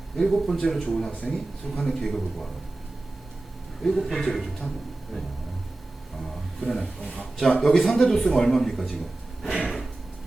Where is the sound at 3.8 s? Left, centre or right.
Centre.